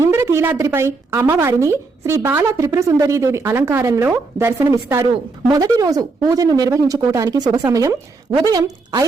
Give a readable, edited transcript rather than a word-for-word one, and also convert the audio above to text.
ఇంద్రకీలాద్రిపై అమ్మవారిని శ్రీ బాల త్రిపుర సుందరీదేవి అలంకారంలో దర్శనమిస్తారు. మొదటి రోజు పూజను నిర్వహించుకోవటానికి శుభ సమయం ఉదయం 5